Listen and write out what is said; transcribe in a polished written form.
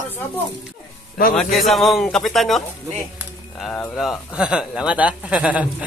Salamat kayo sa mong kapitan, no? Ah, bro. Salamat, ah.